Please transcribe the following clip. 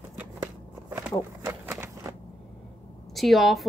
Oh. Tee off.